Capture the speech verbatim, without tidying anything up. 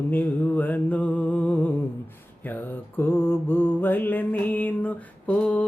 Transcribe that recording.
నివ్వను. యాకోబు వలె నేను. పో.